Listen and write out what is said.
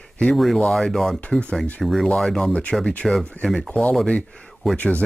He relied on two things. He relied on the Tchebycheff inequality, which is